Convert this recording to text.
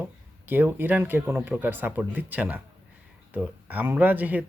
কেউ ইরানকে কোনো প্রকার সাপোর্ট দিচ্ছে না। তো আমরা যেহেতু